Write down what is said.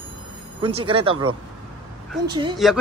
Kunci kereta, bro. Kunci? Iya.